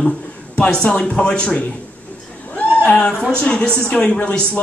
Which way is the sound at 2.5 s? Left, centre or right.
Left.